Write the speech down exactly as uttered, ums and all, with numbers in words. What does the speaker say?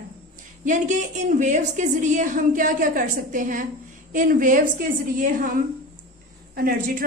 यानी कि इन वेव्स के ज़रिए हम क्या क्या कर सकते हैं? इन वेव्स के ज़रिए हम एनर्जी।